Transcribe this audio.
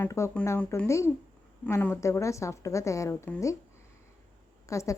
అంటుకోకుండా ఉంటుంది. మన ముద్ద కూడా సాఫ్ట్గా తయారవుతుంది. కాస్త.